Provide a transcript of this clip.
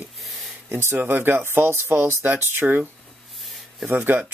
And so if I've got false, false, that's true. If I've got